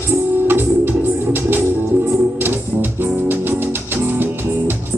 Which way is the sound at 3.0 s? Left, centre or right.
Right.